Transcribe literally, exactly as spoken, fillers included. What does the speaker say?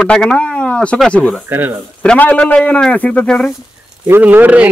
ಪಟ್ಟಾಗನ ಸುಖ ಸಿಗುದ. ಶ್ರಮ ಇಲ್ಲ ಏನ ಸಿಗ್ತೈತೆ ಹೇಳ್ರಿ? ಇದು ನೋಡ್ರಿ.